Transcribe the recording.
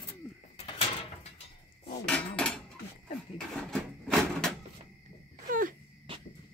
Oh wow, look at the big one. Huh.